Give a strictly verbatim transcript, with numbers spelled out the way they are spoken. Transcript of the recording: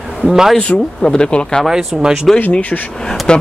Mais um, para poder colocar mais um, mais dois nichos para